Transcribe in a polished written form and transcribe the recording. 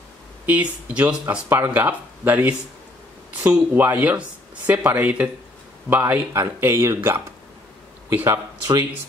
It's just a spark gap, that is two wires separated by an air gap. We have three.